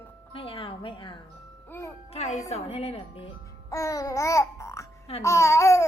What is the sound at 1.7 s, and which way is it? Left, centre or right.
Music, centre.